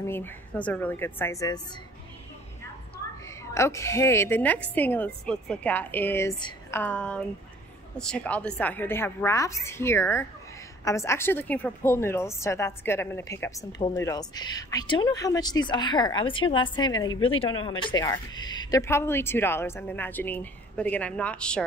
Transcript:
Those are really good sizes. Okay, the next thing let's look at is, let's check all this out here. They have rafts here. I was actually looking for pool noodles, so that's good. I'm going to pick up some pool noodles. I don't know how much these are. I was here last time and I really don't know how much they are. They're probably $2, I'm imagining. But again, I'm not sure.